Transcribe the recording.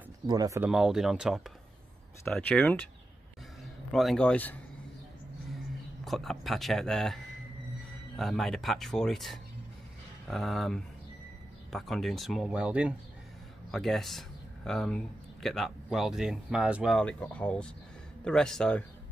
Runner for the moulding on top. Stay tuned. Right then guys, cut that patch out there, made a patch for it. Back on doing some more welding, I guess. Get that welded in, may as well, it got holes. The rest though,